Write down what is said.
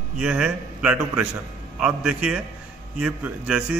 ये है प्लेटो प्रेशर। अब देखिए ये जैसे।